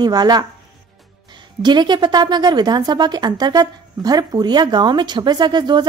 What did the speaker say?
वाला। जिले के प्रतापनगर विधानसभा के अंतर्गत भरपुरिया गांव में 26 अगस्त